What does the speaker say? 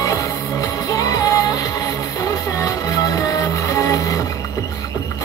Yeah, 숨 참고 love dive.